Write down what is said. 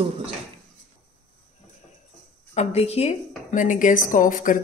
हो जाए। अब देखिए मैंने गैस को ऑफ कर।